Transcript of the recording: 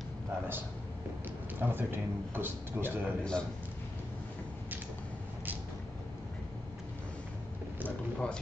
I miss. I'm a 13, goes to Yeah, I miss. 11. My blue posse.